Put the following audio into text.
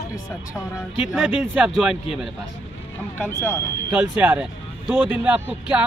अच्छा हो रहा है। कितने दिन से आप ज्वाइन किए मेरे पास? हम कल से आ रहे हैं। कल से आ रहे हैं। 2 दिन में आपको क्या